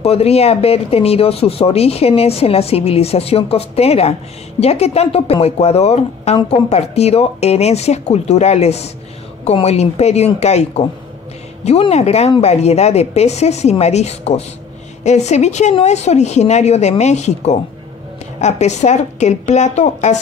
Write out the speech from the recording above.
Podría haber tenido sus orígenes en la civilización costera, ya que tanto Perú como Ecuador han compartido herencias culturales, como el Imperio Incaico, y una gran variedad de peces y mariscos. El ceviche no es originario de México, a pesar que el plato ha